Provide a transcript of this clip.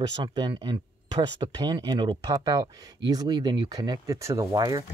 Or something and press the pin and it'll pop out easily. Then you connect it to the wire.